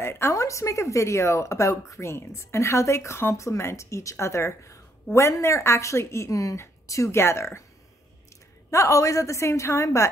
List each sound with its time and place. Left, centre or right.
0.0 s a sound: left
0.3 s speech: left
8.6 s speech: left